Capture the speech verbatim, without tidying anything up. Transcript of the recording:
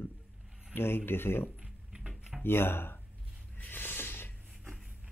여행 되세요. 이야.